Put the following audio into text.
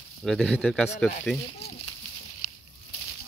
রোদের ভিতর কাজ করতে।